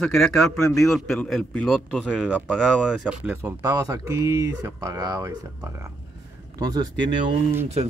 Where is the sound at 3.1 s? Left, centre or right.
Centre.